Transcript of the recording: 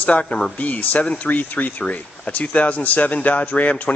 Stock number B7333, a 2007 Dodge Ram.